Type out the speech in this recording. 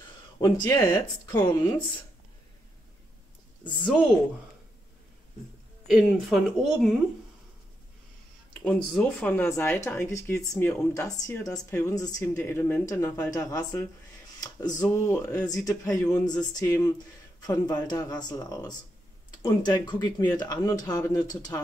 Und jetzt kommt's so von oben und so von der Seite. Eigentlich geht es mir um das hier, das Periodensystem der Elemente nach Walter Russell. So sieht das Periodensystem von Walter Russell aus. Und dann gucke ich mir das an und habe eine totale